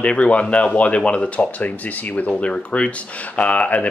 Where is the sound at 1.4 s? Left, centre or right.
Left.